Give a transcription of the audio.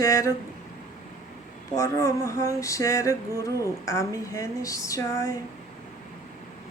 পরমহংসের গুরু আমি হে নিশ্চয়।